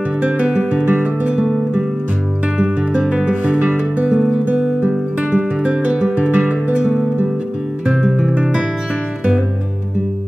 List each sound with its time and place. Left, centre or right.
0.2 s music: right
2.5 s music: right
8.1 s guitar: centre